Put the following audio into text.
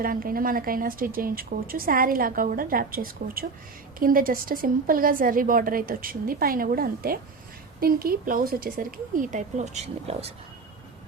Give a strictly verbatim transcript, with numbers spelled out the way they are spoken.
దానికైనా మనకైనా స్టిచ్ చేయించుకోవచ్చు. శారీ లాగా కూడా డ్రాప్ చేసుకోవచ్చు. కింద జస్ట్ సింపుల్గా జర్రీ బార్డర్ అయితే వచ్చింది, పైన కూడా అంతే. దీనికి బ్లౌజ్ వచ్చేసరికి ఈ టైప్లో వచ్చింది బ్లౌజ్.